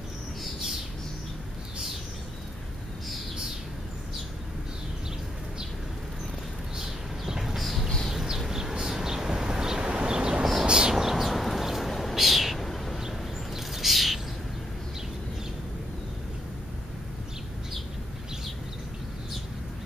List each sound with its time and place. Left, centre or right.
6.8 s a sound: centre
8.1 s vehicle: centre
10.6 s bird: centre
11.9 s owl: centre
13.6 s bird: centre